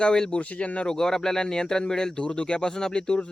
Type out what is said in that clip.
होईल, बुरशीजन्य रोगावर आपल्याला नियंत्रण मिळेल, धूर धुक्यापासून आपली तूर.